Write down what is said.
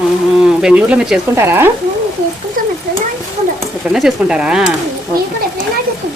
బెంగళూరులో మీరు చేసుకుంటారా? చేసుకుంటాం, ఎప్పుడైనా చేసుకుంటాం. ఎప్పుడైనా చేసుకుంటారా? మేము కూడా ఎప్పుడైనా చేసుకుంటాం.